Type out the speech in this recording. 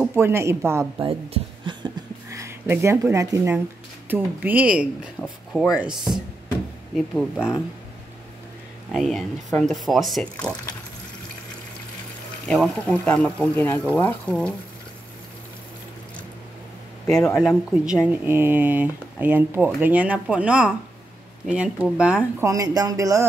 Po na ibabad. Lagyan po natin ng tubig, of course. Di po ba? Ayan, from the faucet po. Ewan ko kung tama pong ginagawa ko. Pero alam ko dyan eh, ayan po, ganyan na po, no? Ganyan po ba? Comment down below.